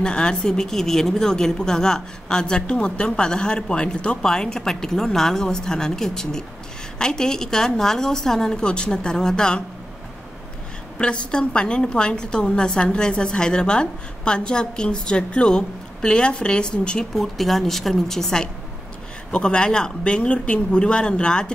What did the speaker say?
ఆర్సీబీకి ఇది 8వ గెలుపు కాగా ఆ జట్టు మొత్తం 16 పాయింట్లతో పాయింట్ల పట్టికలో 4వ స్థానానికి వచ్చింది. అయితే ఇక 4వ స్థానానికి వచ్చిన తర్వాత ప్రస్తుతం 12 పాయింట్లతో ఉన్న sun Risers Hyderabad, Punjab Kings జట్లు play of race నుంచి పూర్తిగా నిష్క్రమించేశాయి. ఒకవేళ బెంగళూరు టీం గురువారం రాత్రి